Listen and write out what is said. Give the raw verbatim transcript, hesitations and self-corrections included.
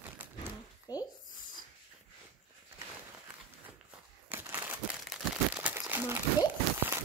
More fish. More fish.